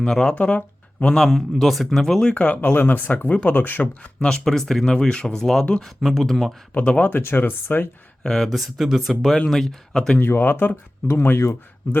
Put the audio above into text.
Генератора. Вона досить невелика, але на всяк випадок, щоб наш пристрій не вийшов з ладу, ми будемо подавати через цей 10-децибельний атенюатор. Думаю,